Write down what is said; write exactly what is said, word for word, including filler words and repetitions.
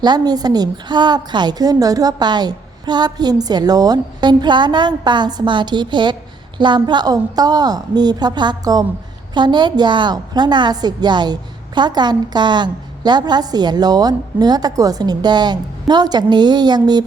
และมีสนิมคราบไข่ขึ้นโดยทั่วไป พระพิมพ์เศียรโล้น เป็นพระนั่งปางสมาธิเพชร ลำพระองค์ต้อมีพระพักตร์กลม พระเนตรยาว พระนาสิกใหญ่ พระกรรณกลาง และพระเศียรโล้น เนื้อตะกั่วสนิมแดง นอกจากนี้ยังมี